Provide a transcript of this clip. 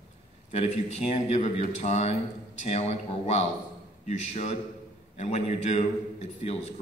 That if you can give of your time, talent, or wealth, you should, and when you do, it feels great.